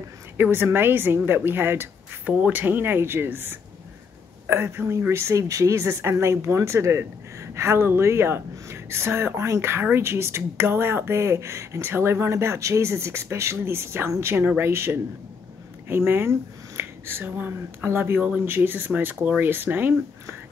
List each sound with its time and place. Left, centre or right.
0.4 s a woman's voice: right
2.2 s speech: centre
2.5 s a woman's voice: right